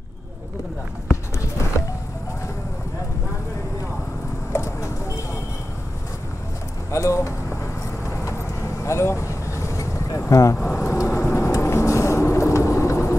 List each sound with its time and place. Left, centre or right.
4.5 s vehicle: left
6.9 s speech: left
8.8 s vehicle: left
10.6 s vehicle: left